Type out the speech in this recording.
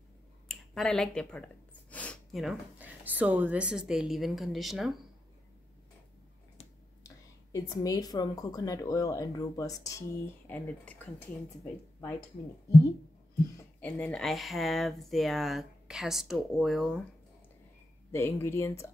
But I like their products, you know. So this is their leave-in conditioner. It's made from coconut oil and rooibos tea, and it contains vitamin E. And then I have their castor oil. The ingredients